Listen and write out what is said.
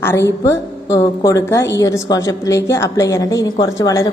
അറിയിപ്പ് കൊടുക്കുക ഈ ഒരു സ്കോളർഷിപ്പിലേക്ക് അപ്ലൈ ചെയ്യാനായിട്ട്. ഇനി വളരെ.